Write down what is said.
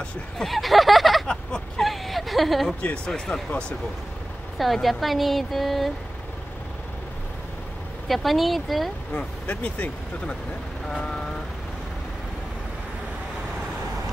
Okay, so it's not possible. So Japanese. うん。Let me think. ちょっと待ってね。